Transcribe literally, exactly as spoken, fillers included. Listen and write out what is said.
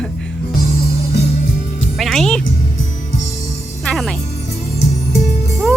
ไปไหน มาทำไม